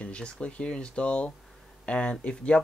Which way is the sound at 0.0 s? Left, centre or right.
Left.